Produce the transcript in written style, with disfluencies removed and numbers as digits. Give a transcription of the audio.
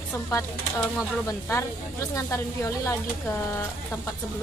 Sempat ngobrol bentar, terus ngantarin Violi lagi ke tempat sebelumnya.